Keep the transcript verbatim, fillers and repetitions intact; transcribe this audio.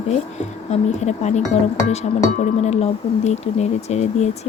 আমি এখানে পানি গরম করে সামান্য পরিমাণে লবণ দিয়ে একটু নেড়ে চেড়ে দিয়েছি।